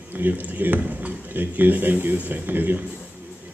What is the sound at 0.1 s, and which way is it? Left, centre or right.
A man's voice, right.